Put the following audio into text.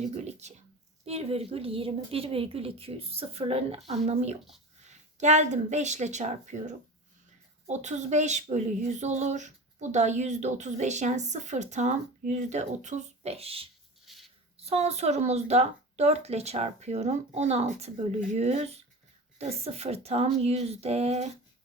2. 1,20, 1,200, sıfırların anlamı yok. Geldim 5 ile çarpıyorum. 35 bölü 100 olur. Bu da %35, yani 0 tam %35. Son sorumuzda 4 ile çarpıyorum. 16 bölü 100 da 0 tam yüzde.